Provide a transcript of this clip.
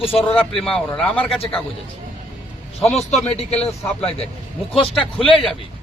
অরোরা, প্রেমা অরোরা, আমার কাছে কাগজ আছে, সমস্ত মেডিকেলের সাপ্লাই দেয়। মুখোশটা খুলে যাবে।